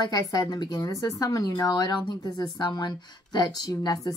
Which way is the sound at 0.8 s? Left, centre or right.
Left.